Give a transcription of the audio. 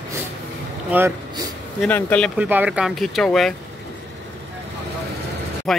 और इन अंकल ने full power काम खींचा हुआ है।